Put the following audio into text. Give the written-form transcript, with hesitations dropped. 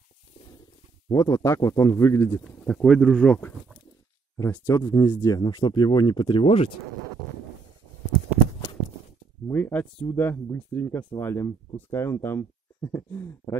Вот так вот он выглядит. Такой дружок. Растет в гнезде. Но чтоб его не потревожить, мы отсюда быстренько свалим. Пускай он там растет.